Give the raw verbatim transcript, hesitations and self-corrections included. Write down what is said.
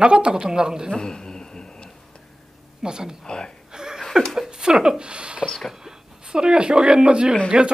なかったことになるんだよね、うんうんうん、まさに。はい。それは確かに。それが表現の自由の原則。